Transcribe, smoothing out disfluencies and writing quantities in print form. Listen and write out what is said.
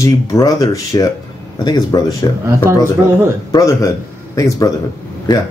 Brothership. I think it's Brothership. I thought it was Brotherhood. Brotherhood. I think it's Brotherhood. Yeah.